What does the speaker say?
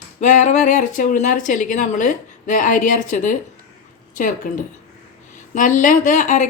വേറെ വേറെ അരച്ച ഉഴുന്നരച്ചതിലേക്ക് നമ്മൾ അരി അരച്ചത് ചേർക്കുന്നുണ്ട്. നല്ല ഇത്.